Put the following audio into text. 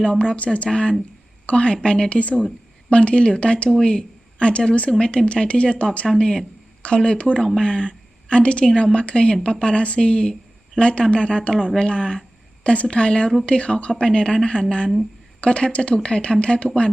ล้อมรอบเซียวจ้าน ก็หายไปในที่สุด บางทีหลิวต้าจุ้ยอาจจะรู้สึกไม่เต็มใจที่จะตอบชาวเน็ต เขาเลยพูดออกมา อันที่จริงเรามักเคยเห็นปาปารัสซี่ไล่ตามดาราตลอดเวลา แต่สุดท้ายแล้วรูปที่เขาเข้าไปในร้านอาหารนั้น ก็แทบจะถูกถ่ายทำแทบทุกวัน